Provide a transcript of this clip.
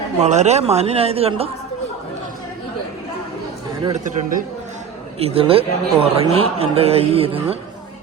വളരെ മാന്യനായത് കണ്ടോ? ഞാനും എടുത്തിട്ടുണ്ട്. ഇതില് ഉറങ്ങി എന്റെ കയ്യിൽ ഇരുന്ന്.